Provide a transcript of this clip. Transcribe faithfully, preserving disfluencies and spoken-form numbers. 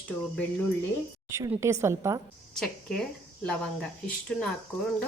ಬೆಳ್ಳುಳ್ಳಿ, ಶುಂಠಿ ಸ್ವಲ್ಪ, ಚಕ್ಕೆ, ಲವಂಗ ಇಷ್ಟನ್ನ ಹಾಕ್ಕೊಂಡು.